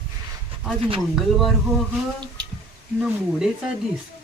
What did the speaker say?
आज मंगळवार हो ह न मोडेचा दिस.